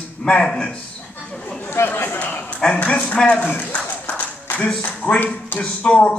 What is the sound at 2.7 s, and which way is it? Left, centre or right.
Speech, left.